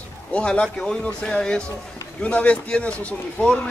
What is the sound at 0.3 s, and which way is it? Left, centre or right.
Speech, centre.